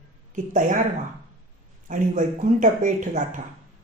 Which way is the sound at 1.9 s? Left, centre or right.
Right.